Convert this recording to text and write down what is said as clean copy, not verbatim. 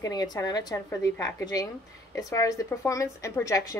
Getting a 10 out of 10 for the packaging. As far as the performance and projection,